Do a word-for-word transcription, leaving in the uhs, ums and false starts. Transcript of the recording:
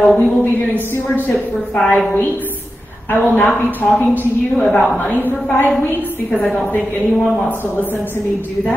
We will be doing stewardship for five weeks. I will not be talking to you about money for five weeks because I don't think anyone wants to listen to me do that.